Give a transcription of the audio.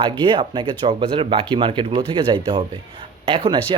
আগে আপনাকে চকবাজারের বাকি মার্কেটগুলো থেকে যাইতে হবে। এখন আসি।